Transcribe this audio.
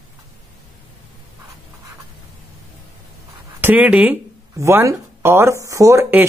3d1 और 4a।